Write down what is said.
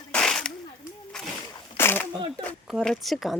കുറച്ച്.